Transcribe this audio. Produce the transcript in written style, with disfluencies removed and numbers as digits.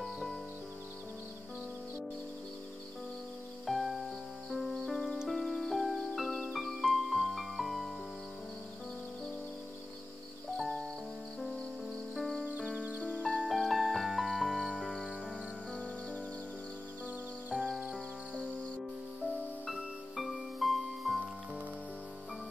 (no speech)